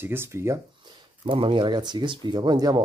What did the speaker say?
Che sfiga. Mamma mia ragazzi, che sfiga. Poi andiamo.